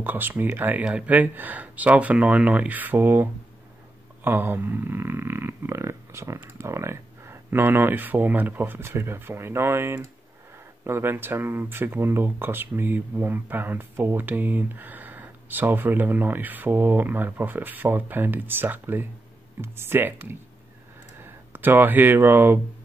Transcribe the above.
Cost me 88p. Sold for 9.94. Sorry, that one 9.94, made a profit of £3.49. Another Ben 10 figure bundle cost me £1.14. Sold for 11.94, made a profit of £5 exactly. Exactly. Guitar Hero.